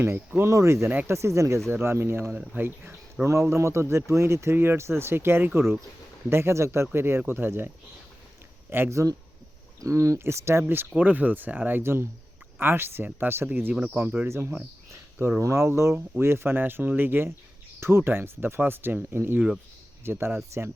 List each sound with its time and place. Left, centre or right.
0.0 s speech: right
3.2 s speech: right
8.7 s speech: right
9.8 s speech: right
11.8 s speech: right
14.3 s speech: right